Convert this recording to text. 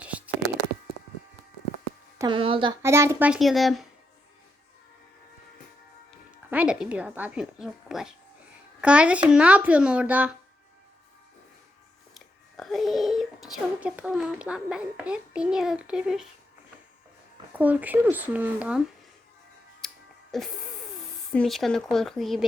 Yerleştireyim. Tamam oldu. Hadi artık başlayalım. Kamerada bir biraz bozukluk var. Kardeşim ne yapıyorsun orada? Ay, çabuk yapalım ablam, ben hep beni öldürür. Korkuyor musun ondan? Üf, Mişkan'ın korku gibi.